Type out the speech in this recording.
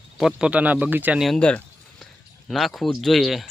પોતપોતાના બગીચાની અંદર નાખવું જ જોઈએ.